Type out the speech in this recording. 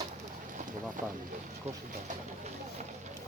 Do ta thani. Koshi.